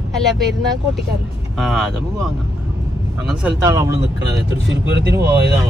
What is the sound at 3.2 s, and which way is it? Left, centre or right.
Speech, centre.